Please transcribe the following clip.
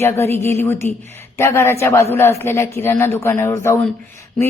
ज्या घरी गेली होती त्या घराच्या बाजूला असलेल्या किराणा दुकानावर जाऊन मी.